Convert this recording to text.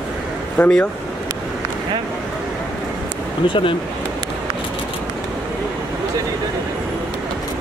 Ma'am, here. Amisha ma'am.